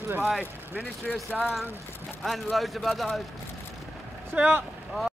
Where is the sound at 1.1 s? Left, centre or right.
Centre.